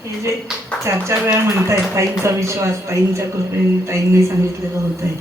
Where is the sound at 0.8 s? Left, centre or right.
Right.